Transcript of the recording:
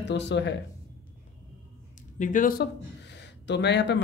200 है, लिख दिया दोस्तों। तो मैं यहाँ पे।